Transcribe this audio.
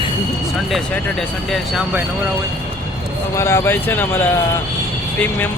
Sunday, Saturday, Sunday Shyambhai નવરા હોય. અમારા ભાઈ છે ને, અમારા ટીમ મેમ્બર.